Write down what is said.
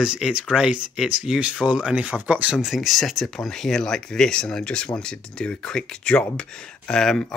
It's great, it's useful, and if I've got something set up on here like this and I just wanted to do a quick job, I